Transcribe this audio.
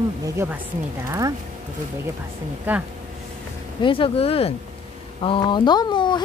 먹여봤습니다. 물을 먹여봤으니까 이 녀석은 너무.